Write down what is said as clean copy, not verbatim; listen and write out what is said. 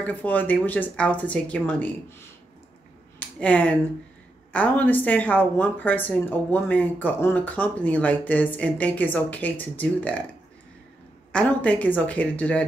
Working for, they were just out to take your money. And I don't understand how one person, a woman, could own a company like this and think it's okay to do that. I don't think it's okay to do that.